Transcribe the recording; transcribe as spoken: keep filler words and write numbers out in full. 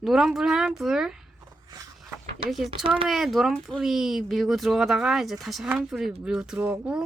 노란불, 하얀불 이렇게 처음에 노란불이 밀고 들어가다가 이제 다시 하얀불이 밀고 들어가고.